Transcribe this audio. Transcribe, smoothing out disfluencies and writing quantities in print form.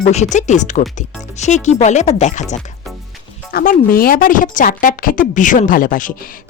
বসেছে টেস্ট করতে, সে কি বলে এবার দেখা যাক। আমার মেয়ে আবার এসব চাট টাট খেতে ভীষণ ভালোবাসে।